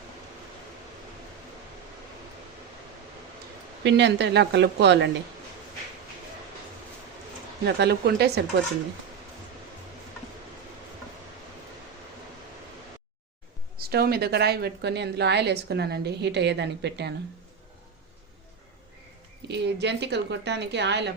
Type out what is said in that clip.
పిండి అంతా ఇలా కలుపుకోవాలండి. ఇలా కలుపుకుంటే సరిపోతుంది. స్టవ్ మీద కడాయి పెట్టుకొని అందులో ఆయిల్ వేసుకున్నానండి. హీట్ అయ్యేదానికి పెట్టాను. ఈ జంతికలు కొట్టడానికి ఆయిల్.